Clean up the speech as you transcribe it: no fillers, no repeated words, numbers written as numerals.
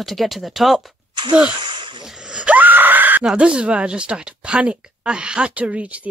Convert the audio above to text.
To get to the top. Now this is where I just started to panic. I had to reach the